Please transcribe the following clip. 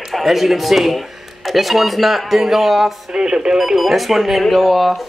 As you can see, this one's not didn't go off. This one didn't go off.